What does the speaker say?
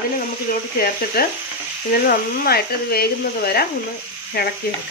അതിന് നമുക്കിതിലോട്ട് ചേർത്തിട്ട് ഇതിനെ നന്നായിട്ട് ഇത് വേകുന്നത് വരെ ഒന്ന് ഇളക്കിയെടുക്കാം.